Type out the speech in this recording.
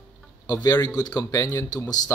A very good companion to